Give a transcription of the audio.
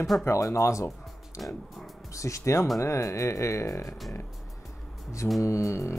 Propeller nozzle. É, sistema, né? De um.